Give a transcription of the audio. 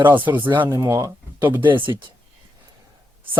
Раз розглянемо топ-10.